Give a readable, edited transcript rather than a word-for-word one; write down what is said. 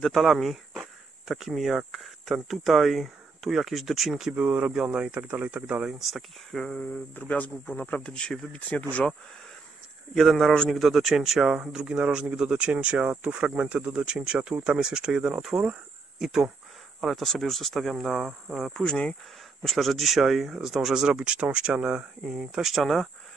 Detalami, takimi jak ten tutaj, tu jakieś docinki były robione i tak dalej, i tak dalej. Więc takich drobiazgów było naprawdę dzisiaj wybitnie dużo. Jeden narożnik do docięcia, drugi narożnik do docięcia, tu fragmenty do docięcia, tu, tam jest jeszcze jeden otwór i tu. Ale to sobie już zostawiam na później. Myślę, że dzisiaj zdążę zrobić tą ścianę i tę ścianę.